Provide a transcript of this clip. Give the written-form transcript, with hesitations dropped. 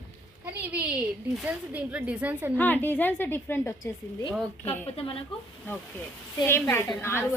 కానీ ఇవి డిజైన్స్, దీంట్లో designs designs different వచ్చేసింది. కాకపోతే మనకు same pattern.